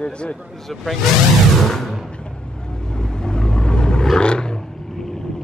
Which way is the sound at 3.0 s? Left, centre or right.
Left.